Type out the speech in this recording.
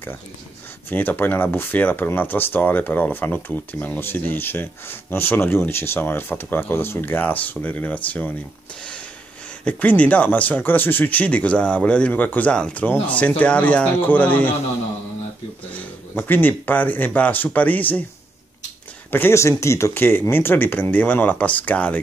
Sì. Finita poi nella bufera per un'altra storia, però lo fanno tutti, ma non lo si dice. Non sono gli unici, insomma, aver fatto quella cosa sul gas, sulle rilevazioni. E quindi no, ma sono ancora sui suicidi, cosa voleva dirmi qualcos'altro? No, sente aria ancora di... No, non è più periodo questo. Ma quindi su Parisi? Perché io ho sentito che mentre riprendevano la Pascale,